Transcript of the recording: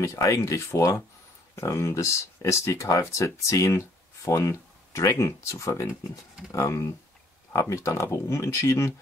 Eigentlich vor, das SdKfz 10 von Dragon zu verwenden. Habe mich dann aber umentschieden.